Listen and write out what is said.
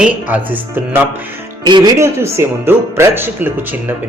ఆశిస్తున్నాం. ఈ వీడియో చూసే ముందు ప్రేక్షకులకు చిన్న